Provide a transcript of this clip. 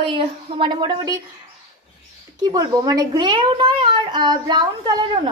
ওই মানে মোটামুটি কি বলবো, মানে গ্রেও নয় আর ব্রাউন কালারও নয়।